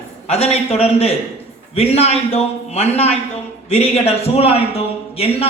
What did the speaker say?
அதனைத் தொடர்ந்து விண்ணாய்ந்தோம் மண்ணாய்ந்தோம் விரிகடல் சூழாய்ந்தோம் என்ன.